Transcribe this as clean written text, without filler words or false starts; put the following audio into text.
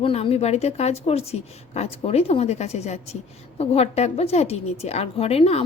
না, আমি বাড়িতে কাজ করছি, কাজ করেই তোমাদের কাছে যাচ্ছি। তো ঘরটা একবার ঝাঁটিয়ে নিচ্ছি। আর ঘরে না।